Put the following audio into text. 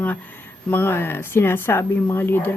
mga sinasabing mga leader.